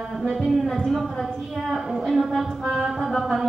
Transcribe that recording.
ما بين الديمقراطية وأنه تلقى طبقة.